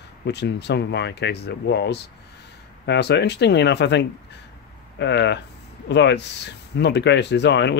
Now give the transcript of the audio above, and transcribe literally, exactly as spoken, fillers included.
which in some of my cases it was. Uh, so interestingly enough, I think, uh, although it's not the greatest design, it